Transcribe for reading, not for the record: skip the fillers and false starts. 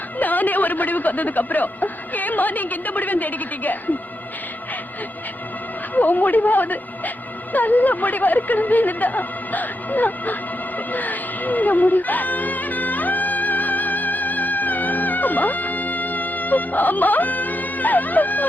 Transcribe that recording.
நானே ஒரு முடிவுக்கு வந்ததுக்கு அப்புறம் ஏம்மா நீங்க இந்த முடிவை தேடிக்கிட்டீங்க? உன் முடிவாவது நல்ல முடிவா இருக்கணுமே தான் இந்த முடிவு. அம்மா, அம்மா.